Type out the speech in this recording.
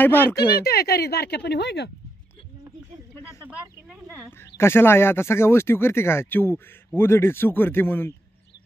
बारक. तू नव्हती होय करीत बारक्यापणी, होय ग? कशाला आहे आता सगळ्या वस्तू करते का चिव उदडी चू करते म्हणून.